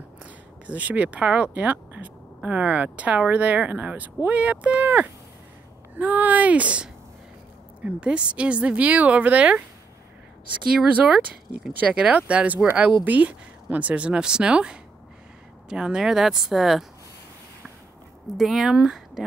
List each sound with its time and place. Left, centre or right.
0.2 s speech: centre
10.9 s speech: centre
18.2 s speech: centre